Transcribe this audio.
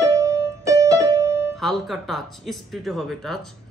হালকা টাচ, স্পিডে হবে টাচ।